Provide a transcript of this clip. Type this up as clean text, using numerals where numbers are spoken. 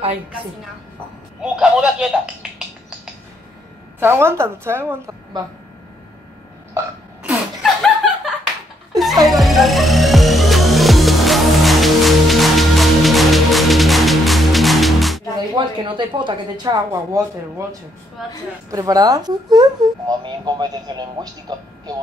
Casi Ay, sí. nada. Busca muda quieta. Está aguantando, está aguantando. Va. Da igual, que no te pota, que te echa agua. Water, water. ¿Preparada? Como a mí en competencia lingüística. Que